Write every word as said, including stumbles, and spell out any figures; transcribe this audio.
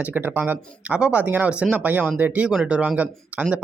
நினச்சிக்கிட்டு இருப்பாங்க. அப்போ பார்த்தீங்கன்னா ஒரு சின்ன பையன் வந்து டீ கொண்டுட்டு வருவாங்க. அந்த.